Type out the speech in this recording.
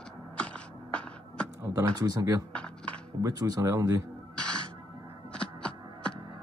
Ông ta đang chui sang kia. Không biết chui sang đấy làm gì.